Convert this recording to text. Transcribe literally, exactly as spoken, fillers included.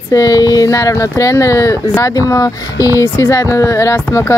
I naravno trener, radimo i svi zajedno rastemo kao.